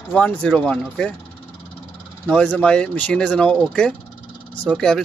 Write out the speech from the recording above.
101. Okay, now is my machine is now okay. So okay, everything.